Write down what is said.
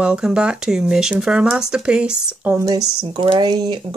Welcome back to Mission for a Masterpiece on this grey,